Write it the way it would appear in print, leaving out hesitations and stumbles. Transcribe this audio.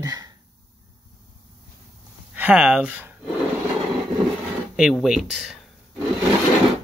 Have a weight.